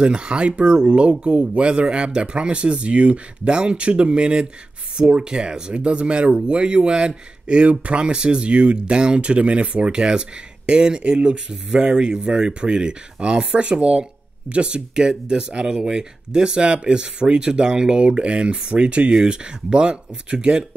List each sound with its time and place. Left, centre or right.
0.0 s speech: right